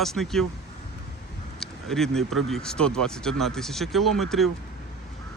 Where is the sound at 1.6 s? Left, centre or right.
Centre.